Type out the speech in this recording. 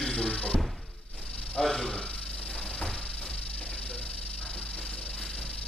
Говорит потом. Аджуна.